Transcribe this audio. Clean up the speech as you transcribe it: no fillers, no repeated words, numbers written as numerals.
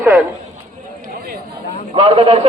मार्गदर्शक.